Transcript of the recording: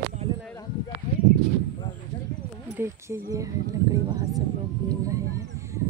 देखिए ये है लकड़ी, वहाँ सब लोग बीन रहे हैं।